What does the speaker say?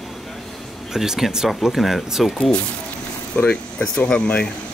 I just can't stop looking at it. It's so cool. But I still have my